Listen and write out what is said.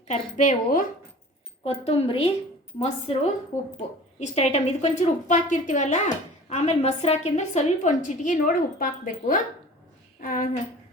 ಕರಿಬೇವು, ಕೊತ್ತಂಬರಿ, ಮೊಸರು, ಉಪ್ಪು, ಇಷ್ಟು ಐಟಮ್. ಇದಕ್ಕೊಂಚೂರು ಉಪ್ಪು ಹಾಕಿರ್ತೀವಲ್ಲ, ಆಮೇಲೆ ಮೊಸರು ಹಾಕಿದ್ಮೇಲೆ ಸ್ವಲ್ಪ ಒಂದು ಚಿಟಿಕೆ ನೋಡಿ ಉಪ್ಪು ಹಾಕಬೇಕು.